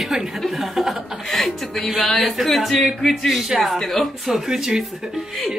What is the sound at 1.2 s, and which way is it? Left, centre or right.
A woman's voice, centre.